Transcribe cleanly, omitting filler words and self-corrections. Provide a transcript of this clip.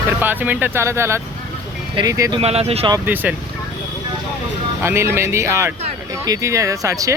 तर 5 मिनटं चालत आलात तरी ते तुम्हाला असं शॉप दिसेल, अनिल मेहंदी आर्ट. किती आहे? 700.